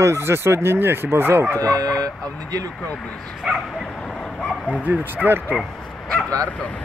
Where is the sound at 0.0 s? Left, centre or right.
Right.